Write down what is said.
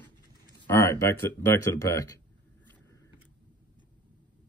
All right, back to the pack.